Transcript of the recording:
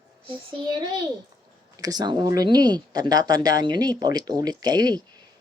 Nasira eh. Tigas ng ulo niyo eh. Tanda-tandaan niyo na eh. Paulit-ulit kayo eh.